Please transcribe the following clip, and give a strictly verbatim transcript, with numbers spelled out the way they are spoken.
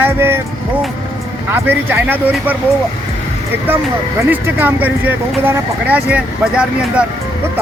સાહેબે બહુ આ ફેરી ચાઇના દોરી પર બહુ એકદમ ઘનિષ્ઠ કામ કર્યું છે, બહુ બધાને પકડ્યા છે બજારની અંદર. તો.